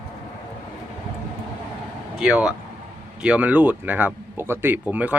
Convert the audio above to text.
เกลียวอ่ะ เกลียวมันรูดนะครับ ปกติผมไม่ค่อย